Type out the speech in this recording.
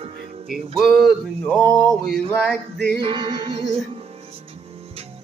It wasn't always like this.